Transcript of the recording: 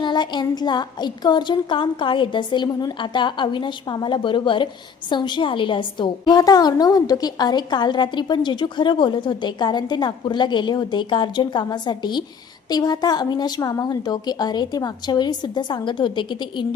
यांना इतकं अर्जंट काम का येत असेल म्हणून आता अविनाश मामाला बरोबर संशय आलेला असतो. तेव्हा आता अर्णव म्हणतो की अरे, काल रात्री पण जेजू खरं बोलत होते, कारण ते नागपूरला गेले होते एका अर्जंट कामासाठी. तेव्हा आता अविनाश मामा म्हणतो की अरे, ते मागच्या वेळी सुद्धा सांगत होते की ते इंदोर.